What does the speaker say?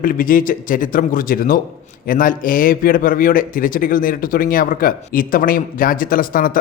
വിജയിച്ച് ചരിത്രം കുറിച്ചിരുന്നു. എന്നാൽ AAPയുടെ പിറവിയോടെ തിരിച്ചടികൾ നേരിട്ടു തുടങ്ങിയ അവർക്ക് ഇത്തവണയും രാജ്യതലസ്ഥാനത്ത്